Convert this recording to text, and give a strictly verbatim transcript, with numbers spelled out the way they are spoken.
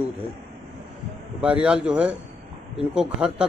है। तो बहरहाल जो है इनको घर तक।